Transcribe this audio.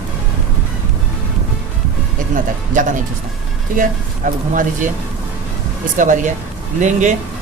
इतना तक, ज़्यादा नहीं खींचना, ठीक है। अब घुमा दीजिए, इसका बारी है, लेंगे।